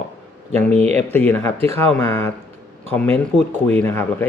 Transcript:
ยังมี FC นะครับที่เข้ามา คอมเมนต์พูดคุยนะครับแล้วก็